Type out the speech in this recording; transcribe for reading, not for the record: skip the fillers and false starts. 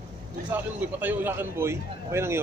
Yung sa akin, boy, patayo sa akin, boy. Okay lang yun.